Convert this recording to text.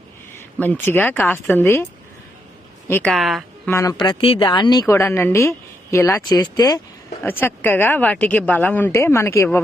మంచిగా కాస్తుంది. ఇక మనం ప్రతి దాన్ని కూడానండి ఇలా చేస్తే చక్కగా వాటికి బలం ఉంటే మనకి.